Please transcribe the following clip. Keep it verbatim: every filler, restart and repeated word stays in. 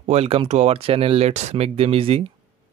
Welcome to our channel Let's Make Them Easy.